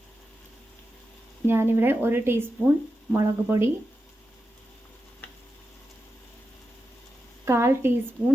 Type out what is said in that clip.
ഞാനിവിടെ 1 ടീസ്പൂൺ മുളക് പൊടി, 1/4 ടീസ്പൂൺ.